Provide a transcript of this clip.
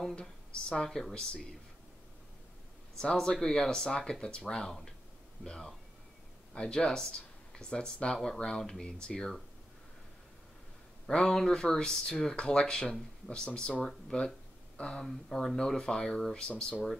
Socket receive. Sounds like we got a socket that's round. No. I jest, because that's not what round means here. Round refers to a collection of some sort, but or a notifier of some sort.